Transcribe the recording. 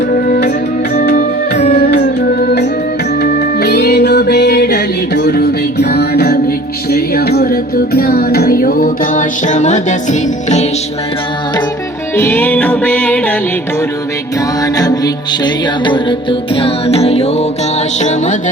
ಏನು ಬೇಡಲಿ ಗುರುವೆ ಜ್ಞಾನ ಭಿಕ್ಷೆಯ ಹೊರತು ಜ್ಞಾನ ಯೋಗಾಶ್ರಮದ ಸಿದ್ಧೇಶ್ವರ. ಏನು ಬೇಡಲಿ ಗುರುವೆ ಜ್ಞಾನ ಭಿಕ್ಷೆಯ ಹೊರತು ಜ್ಞಾನ ಯೋಗಾಶ್ರಮದ.